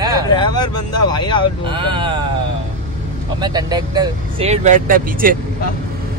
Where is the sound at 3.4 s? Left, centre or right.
Centre.